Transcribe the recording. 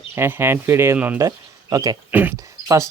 Hand feed ചെയ്യുന്നുണ്ട്. Okay, first.